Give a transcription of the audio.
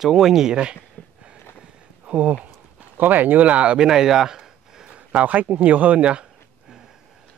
Chỗ ngồi nghỉ này. Ồ, có vẻ như là ở bên này là khách nhiều hơn nhỉ.